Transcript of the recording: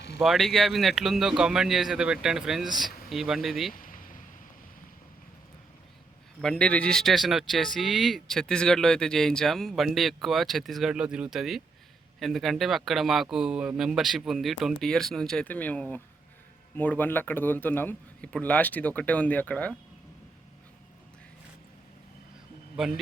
Body cabin ఎట్లుందో comment చేసి అయితే పెట్టండి ఫ్రెండ్స్. ఈ బండిది బండి రిజిస్ట్రేషన్ వచ్చేసి ఛత్తీస్గఢ్లో అయితే చేయించాం. బండి ఎక్కువ ఛత్తీస్గఢ్లో తిరుగుతుంది, ఎందుకంటే అక్కడ మాకు మెంబర్షిప్ ఉంది. 20 ఇయర్స్ నుంచి అయితే మేము 3 బండ్లు అక్కడ తోలుతున్నాం. ఇప్పుడు లాస్ట్ ఇది ఒకటే ఉంది అక్కడ బండి.